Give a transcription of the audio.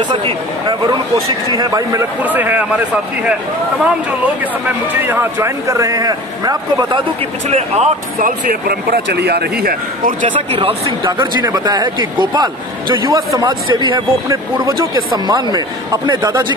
जैसा कि वरुण कौशिक जी हैं, भाई मिलकपुर से हैं, हमारे साथी हैं, तमाम जो लोग इस समय मुझे यहाँ ज्वाइन कर रहे हैं। मैं आपको बता दूं कि पिछले 8 साल से यह परंपरा चली आ रही है और जैसा कि राज सिंह डागर जी ने बताया है कि गोपाल जो युवा समाज सेवी है वो अपने पूर्वजों के सम्मान में, अपने दादाजी।